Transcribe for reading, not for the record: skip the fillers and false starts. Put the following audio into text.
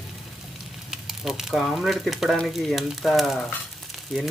ఒక్క ఆమ్లెట్ తిప్పడానికి ఎన్ని.